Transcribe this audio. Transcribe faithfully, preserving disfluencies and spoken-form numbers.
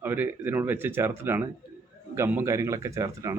അവർ ഇതിനോട് വെച്ച് ചേർത്തിട്ടാണ്, ഗമ്മും കാര്യങ്ങളൊക്കെ ചേർത്തിട്ടാണ്.